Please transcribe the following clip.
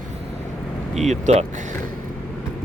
І так.